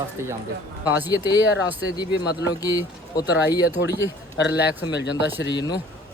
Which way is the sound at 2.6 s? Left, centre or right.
Centre.